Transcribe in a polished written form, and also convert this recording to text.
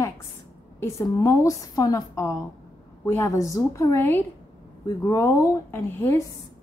Next is the most fun of all. We have a zoo parade. We growl and hiss.